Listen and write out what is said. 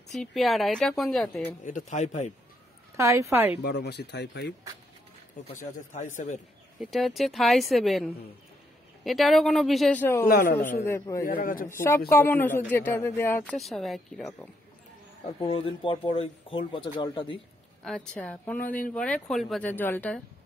পেয়ারা, এটা কোন জাতের? এটা থাই 5। থাই 5। 12 মাসি থাই 5। ওর পাশে আছে থাই 7। এটা হচ্ছে থাই 7। এটারও কোনো বিশেষ ওষুধের প্রয়োজন নেই, সব কমন ওষুধ যেটাতে দেওয়া হচ্ছে সব একই রকম। আর 15 দিন পর পর ওই খোল পচা জলটা দিই। আচ্ছা, 15 দিন পরে খোল পচা জলটা।